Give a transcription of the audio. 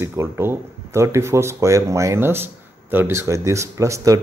Equal to 34 square minus 30 square. This plus 30.